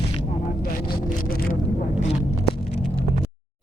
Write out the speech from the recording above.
Anam.